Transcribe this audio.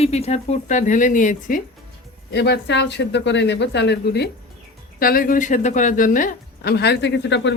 পিঠার পুরটা ঢেলে নিয়েছি। এবার চাল সেদ্ধ করে নেব। চালের গুঁড়ি সেদ্ধ করার জন্য আমি হাঁড়িতে কিছুটা পরিমাণ।